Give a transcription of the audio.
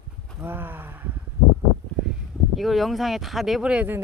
와, 이걸 영상에 다 내보내야.